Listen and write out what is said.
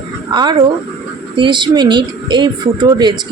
আরও 30 মিনিট এই ফুটো ডেচকি।